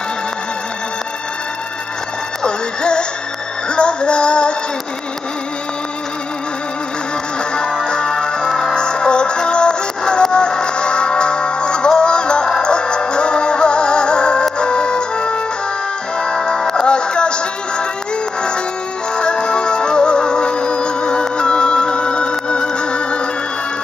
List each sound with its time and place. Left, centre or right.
2.4 s synthetic singing: left
3.6 s music: left
7.8 s music: left
16.8 s music: left
19.1 s music: left